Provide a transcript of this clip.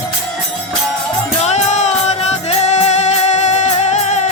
Joy Radhe.